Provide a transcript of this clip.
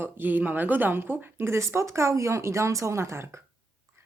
jej małego domku, gdy spotkał ją idącą na targ.